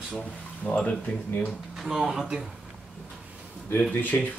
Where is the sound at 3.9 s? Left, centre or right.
Left.